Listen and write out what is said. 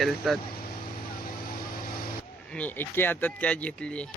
खेळतात. मी एके हातात कॅच घेतली.